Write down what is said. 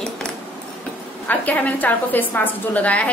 अब क्या है, मैंने charcoal face mask जो लगाया है।